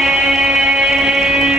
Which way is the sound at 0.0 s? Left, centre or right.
Centre.